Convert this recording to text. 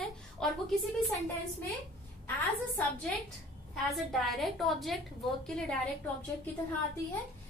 और वो किसी भी सेंटेंस में as a subject, as a direct object, verb के लिए डायरेक्ट ऑब्जेक्ट की तरह आती है।